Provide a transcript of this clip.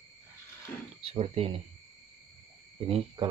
Seperti ini. Ini kalau.